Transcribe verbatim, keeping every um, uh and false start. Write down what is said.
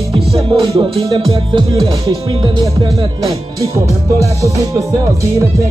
Ki sem mondok, minden percem üres és minden értelmetlen, mikor nem találkozunk össze az életek.